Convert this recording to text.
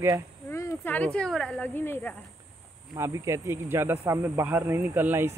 गया। 6:30 हो रहा है, लग ही नहीं रहा है। माँ भी कहती है कि ज़्यादा शाम में बाहर नहीं निकलना, इसी।